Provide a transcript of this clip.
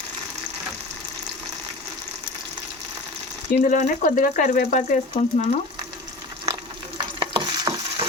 ఇందులోనే కొద్దిగా కరివేపాకు వేసుకుంటున్నాను.